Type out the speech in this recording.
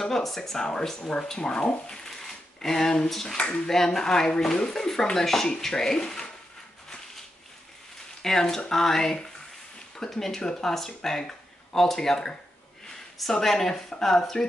About 6 hours of work tomorrow. And then I remove them from the sheet tray and I put them into a plastic bag all together. So then if through